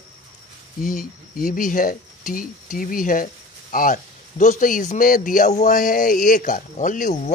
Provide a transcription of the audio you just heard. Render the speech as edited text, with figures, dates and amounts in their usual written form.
ई, ई भी है, T, T भी है, आर. दोस्तों इसमें दिया हुआ है एक are, only.